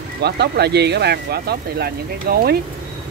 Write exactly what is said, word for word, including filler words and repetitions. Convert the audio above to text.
Hỏa tốc là gì các bạn? Hỏa tốc thì là những cái gối.